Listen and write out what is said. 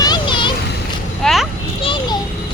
हा?